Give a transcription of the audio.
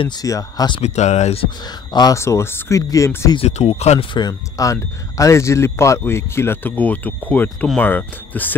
Shenseea hospitalized. Also, Squid Game Season 2 confirmed, and allegedly Parkway killer to go to court tomorrow to